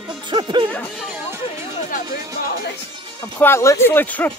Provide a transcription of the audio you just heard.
I'm tripping. I'm quite literally tripping.